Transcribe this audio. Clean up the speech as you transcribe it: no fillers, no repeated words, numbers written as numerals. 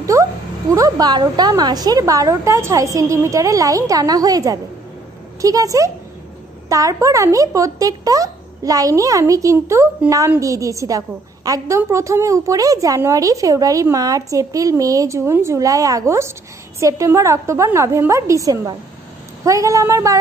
পুরো 12টা মাসের 12টা 6 সেন্টিমিটারের লাইন টানা হয়ে যাবে, ঠিক আছে? তারপর আমি প্রত্যেকটা লাইনে আমি কিন্তু নাম দিয়ে দিয়েছি। দেখো একদম প্রথমে উপরে January, February, March, April, May, June, July, August, September, October, November, December. হয়ে গেল আমার।